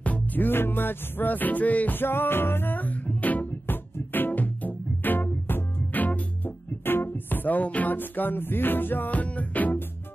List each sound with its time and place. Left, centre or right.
0.0 s music: left
6.8 s music: left
9.1 s music: left